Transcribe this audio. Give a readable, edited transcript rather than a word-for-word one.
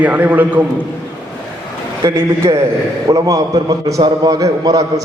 அனைவருக்கும் கண்ணியமிக்க உலமா பெருமக்கள் சார்பாக, உமராக்கள்.